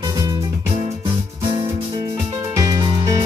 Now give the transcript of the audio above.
(no speech)